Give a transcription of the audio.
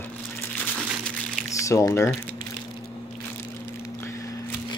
Cylinder.